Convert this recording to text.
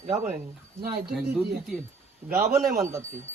गाभण आहे. नाही, दूध देते. गाभण आहे म्हणतात ती.